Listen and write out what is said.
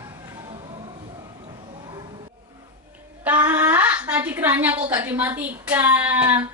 Kak, tadi kerannya kok gak dimatikan.